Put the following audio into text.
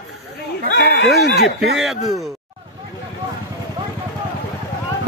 Grande Pedro!